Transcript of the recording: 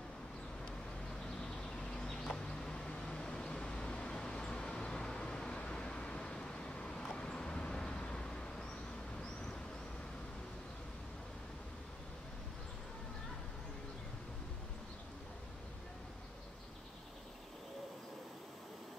(no speech)